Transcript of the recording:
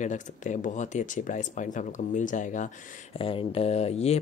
रख सकते हैं, बहुत ही अच्छी प्राइस पॉइंट पे आप लोग को मिल जाएगा। एंड ये।